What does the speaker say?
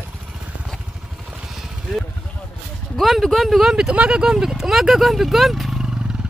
Gombi gombi gombi xumaga gombi xumaga gombi gombi.